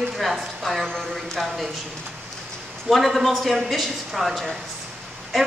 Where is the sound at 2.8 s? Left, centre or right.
Centre.